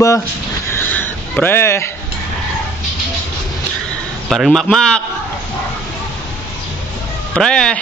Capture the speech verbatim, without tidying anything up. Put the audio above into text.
Ba? Pre! Parang makmak! Pre!